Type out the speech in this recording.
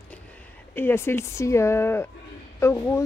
Et il y a celle-ci rose.